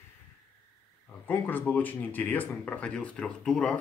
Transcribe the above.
Конкурс был очень интересным, проходил в трех турах.